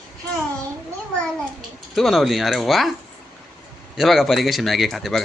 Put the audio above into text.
मी बनवली. तू बनवली? अरे वा. हे बघा, परी कशी मॅगी खाते बघा.